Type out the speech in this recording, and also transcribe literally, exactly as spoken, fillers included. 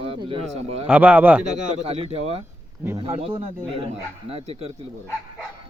Blade सांभाळा. आबा आबा. फक्त खाली ठेवा. मी फाडतो ना ते. ब्लेड मारा. नाही, ते करतील बरोबर.